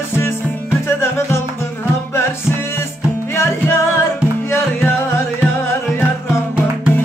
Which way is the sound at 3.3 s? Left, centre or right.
Left.